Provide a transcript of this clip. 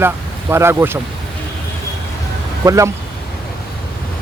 വാരാഘോഷം. കൊല്ലം.